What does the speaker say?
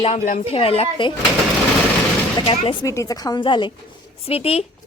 लांब लांब ठेवायला लागते. तर काय आपल्या स्वीटीचं खाऊन झाले. स्वीटी.